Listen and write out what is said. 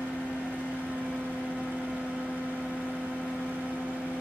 (no speech)